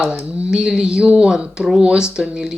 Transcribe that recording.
Мільйон, просто мільйон.